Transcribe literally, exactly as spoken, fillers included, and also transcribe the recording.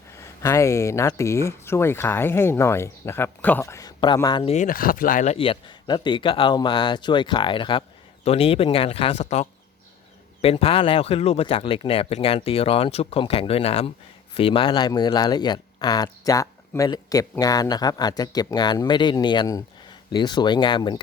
ให้นาตีช่วยขายให้หน่อยนะครับ ก็ประมาณนี้นะครับรายละเอียดนาตีก็เอามาช่วยขายนะครับ ตัวนี้เป็นงานค้างสต็อก เป็นพระแล้วขึ้นรูปมาจากเหล็กแหนบเป็นงานตีร้อนชุบคมแข็งด้วยน้ำฝีไม้ลายมือรายละเอียดอาจจะไม่เก็บงานนะครับ อาจจะเก็บงานไม่ได้เนียน หรือสวยงามเหมือน